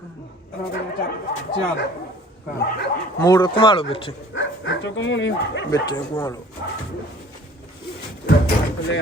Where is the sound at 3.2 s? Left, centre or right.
Centre.